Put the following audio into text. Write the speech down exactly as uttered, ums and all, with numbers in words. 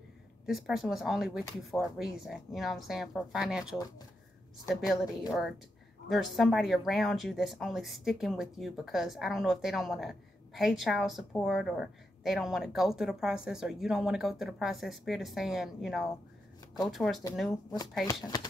This person was only with you for a reason, you know what I'm saying? For financial stability, or there's somebody around you that's only sticking with you because I don't know if they don't want to pay child support, or they don't want to go through the process, or you don't want to go through the process. Spirit is saying, you know, go towards the new. What's patience?